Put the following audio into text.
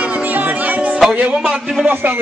Oh yeah, where my fella?